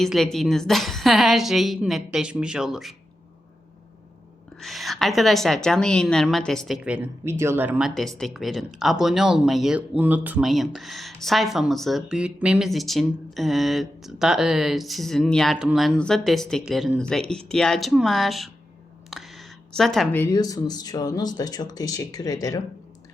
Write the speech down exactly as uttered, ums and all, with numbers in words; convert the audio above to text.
İzlediğinizde her şey netleşmiş olur. Arkadaşlar, canlı yayınlarıma destek verin. Videolarıma destek verin. Abone olmayı unutmayın. Sayfamızı büyütmemiz için e, da, e, sizin yardımlarınıza, desteklerinize ihtiyacım var. Zaten veriyorsunuz çoğunuz da, çok teşekkür ederim.